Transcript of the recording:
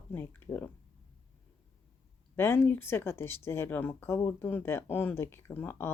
Un ekliyorum. Ben yüksek ateşte helvamı kavurdum ve 10 dakikamı.